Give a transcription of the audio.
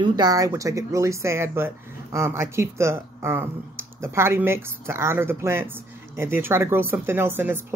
Do die, which I get really sad, but I keep the potting mix to honor the plants and then try to grow something else in its place.